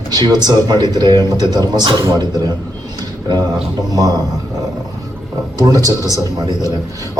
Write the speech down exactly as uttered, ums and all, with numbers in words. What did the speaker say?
ಶ್ರೀವತ್ಸ್ sir ಮಾಡಿದ್ದಾರೆ, ಮತ್ತು ಧರ್ಮ ಸರ್ ಮಾಡಿದ್ದಾರೆ, ಆ, ನಮ್ಮ ಆ, ಪೂರ್ಣಚಂದ್ರ ಸರ್ ಮಾಡಿದ್ದಾರೆ.